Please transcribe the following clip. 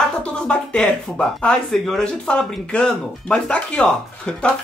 Mata todas as bactérias, fubá. Ai, senhor, a gente fala brincando, mas tá aqui, ó. Tá.